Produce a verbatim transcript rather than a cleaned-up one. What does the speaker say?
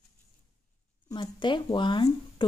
ಮತ್ತು ಒನ್.